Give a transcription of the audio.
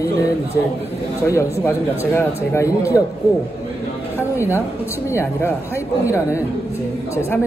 저희는 이제 저희 연수 과정 자체가 제가 1기였고 하노이나 호치민이 아니라 하이퐁이라는 이제 제3의